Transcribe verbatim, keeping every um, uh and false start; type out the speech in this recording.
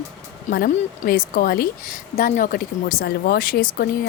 మనం వేసుకోవాలి. దాన్ని ఒకటికి మూడు సార్లు వాష్ చేసుకొని.